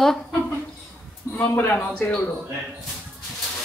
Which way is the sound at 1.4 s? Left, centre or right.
Left.